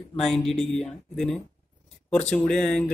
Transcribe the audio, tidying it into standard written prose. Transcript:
90 ഡിഗ്രിയാണ്. ഇതിന് കുറച്ചും കൂടി ആംഗിൾ.